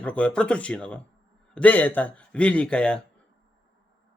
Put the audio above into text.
Про кого? Про Турчинова. Де эта великая?